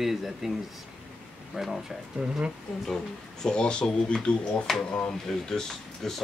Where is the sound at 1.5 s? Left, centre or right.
Centre.